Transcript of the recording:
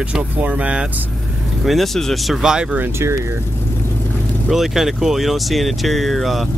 Original floor mats. I mean, this is a Survivor interior. Really kind of cool. You don't see an interior